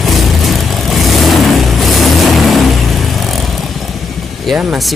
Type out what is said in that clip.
Ya, masih.